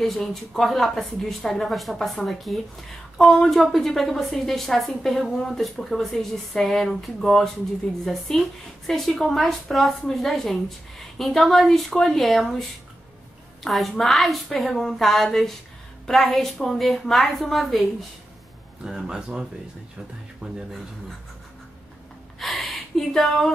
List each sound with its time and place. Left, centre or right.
0.0 s a woman's voice: centre
18.9 s speech: centre
20.4 s speech: right
22.4 s a sound: centre